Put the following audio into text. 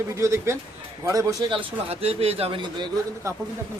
Video দেখবেন, ঘরে বসে কালেকশন হাতে পেয়ে যাবেন কিন্তু। এগুলো কিন্তু কাপড় কিন্তু একদম।